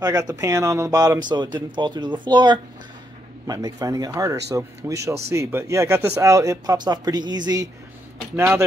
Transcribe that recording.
I got the pan on the bottom so it didn't fall through to the floor. Might make finding it harder, so we shall see. But yeah, I got this out. It pops off pretty easy. Now